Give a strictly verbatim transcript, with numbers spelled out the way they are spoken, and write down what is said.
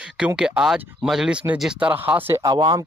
क्योंकि आज मजलिस ने जिस तरह से अवाम।